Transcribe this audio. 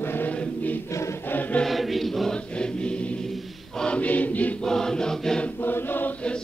Uwem mi ke ererimbot emi, ami ndikponoke mkpono.